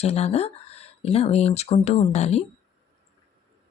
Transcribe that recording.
వచ్చేలాగా ఇలా వేయించుకుంటూ ఉండాలి.